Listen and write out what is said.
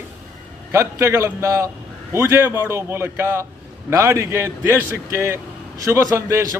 ಕತ್ತೆಗಳನ್ನು ಪೂಜೆ ಮಾಡುವ ಮೂಲಕ ನಾಡಿಗೆ, ದೇಶಕ್ಕೆ ಶುಭ ಸಂದೇಶ.